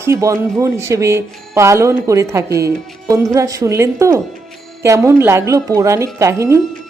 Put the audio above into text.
বন্ধন হিসেবে পালন করে থাকে। বন্ধুরা, শুনলেন তো কেমন লাগলো পৌরাণিক কাহিনী?